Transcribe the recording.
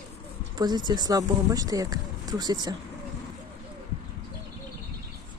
Позиція слабого, бачите, як труситься.